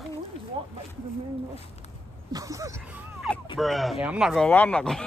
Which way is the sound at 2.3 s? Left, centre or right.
Centre.